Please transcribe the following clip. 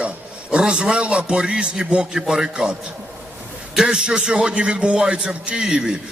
Розвела по різні боки барикад. Те, що сьогодні відбувається в Києві,